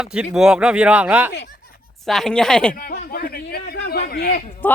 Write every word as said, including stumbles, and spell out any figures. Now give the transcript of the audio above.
ทิดบวกเนาะพี่น้องเนาะ สร้างใหญ่ ฟังดีนะฟังดี